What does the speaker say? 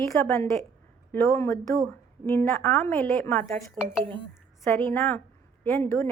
ಈಗ ಬಂದೆ. ಲೋ ಮುದ್ದು, ನಿನ್ನ ಆಮೇಲೆ ಮಾತಾಡ್ಸ್ಕೊಂತೀನಿ ಸರೀನಾ ಎಂದು.